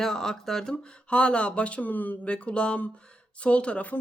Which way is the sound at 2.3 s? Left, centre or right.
Left.